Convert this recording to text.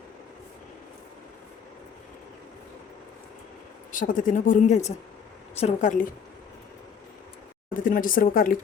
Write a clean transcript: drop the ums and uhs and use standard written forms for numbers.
अशा पद्धतीनं भरून घ्यायचं सर्व कारली. पद्धतीने माझी सर्व कारली.